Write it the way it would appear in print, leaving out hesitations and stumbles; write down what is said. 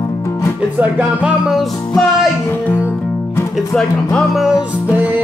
It's like I'm almost flying. It's like I'm almost there.